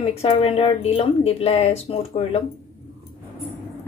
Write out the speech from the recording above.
Mixer গ্ৰাইণ্ডাৰত দি ল'ম, দি পেলাই smooth কৰি ল'ম।